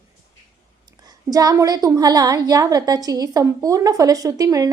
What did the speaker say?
ज्यामुळे तुम्हाला या व्रताची संपूर्ण फलश्रुती मिळणार.